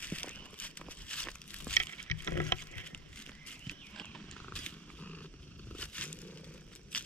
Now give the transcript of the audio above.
(no speech)